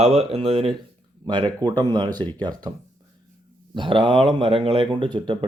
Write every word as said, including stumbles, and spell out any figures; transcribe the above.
കാവ് എന്നതിന് മരക്കൂട്ടം എന്നാണ് ശരിക്കും അർത്ഥം. ധാരാളം മരങ്ങളെ കൊണ്ട് ചുറ്റപ്പെട്ട.